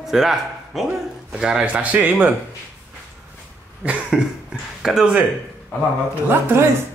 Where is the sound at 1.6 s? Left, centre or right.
Right.